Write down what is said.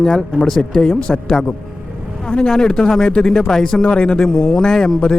കഴിഞ്ഞാൽ നമ്മൾ സെറ്റ് ചെയ്യും, സെറ്റാകും. വാഹനം ഞാൻ എടുത്ത സമയത്ത് ഇതിന്റെ പ്രൈസ് എന്ന് പറയുന്നത് 3.80.